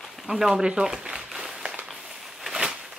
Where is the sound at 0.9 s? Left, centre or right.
Right.